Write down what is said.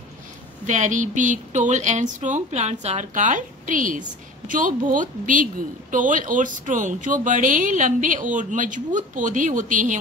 Very big, tall and strong plants are called trees. जो बहुत big, toll और strong, जो बड़े, लंबे और मजबूत पौधे होते हैं।